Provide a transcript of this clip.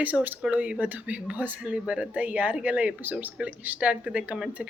ಎಪಿಸೋಡ್ಸ್ಗಳು ಇವತ್ತು ಬಿಗ್ ಬಾಸಲ್ಲಿ ಬರುತ್ತೆ. ಯಾರಿಗೆಲ್ಲ ಎಪಿಸೋಡ್ಸ್ಗಳು ಇಷ್ಟ ಆಗ್ತಿದೆ, ಕಮೆಂಟ್ ಸೆಕ್ಷನ್.